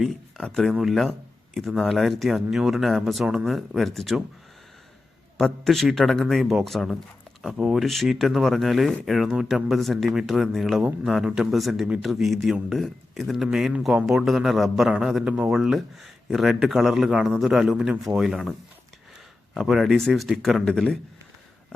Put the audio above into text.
അത്രയൊന്നുമില്ല. ഇത് 4500-ന് ആമസോണിൽ നിന്ന് വരുത്തിച്ചു. 10 ഷീറ്റ് അടങ്ങുന്ന ഈ ബോക്സാണ്. അപ്പോൾ ഒരു ഷീറ്റ് എന്ന് പറഞ്ഞാൽ 750 സെൻറ്റിമീറ്റർ നീളവും 450 സെൻറ്റിമീറ്റർ വീതിയുണ്ട്. ഇതിന്റെ മെയിൻ കോമ്പൗണ്ട് തന്നെ റബ്ബറാണ്. അതിന്റെ മുകളിൽ ഈ റെഡ് കളറിൽ കാണുന്നത് ഒരു അലൂമിനിയം ഫോയിലാണ്. അപ്പോൾ ഒരു അഡീസീവ് സ്റ്റിക്കർ ഉണ്ട് ഇതിൽ.